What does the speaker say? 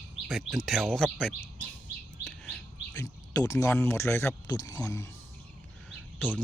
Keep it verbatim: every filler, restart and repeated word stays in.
เป็ดเป็นแถวครับเป็ด เป็นตูดงอนหมดเลยครับ ตูดงอน ตูด